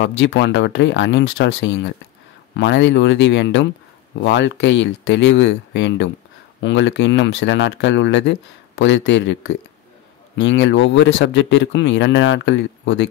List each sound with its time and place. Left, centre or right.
0.0 s speech: left